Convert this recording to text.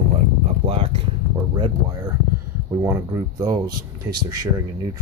A black or red wire, we want to group those in case they're sharing a neutral.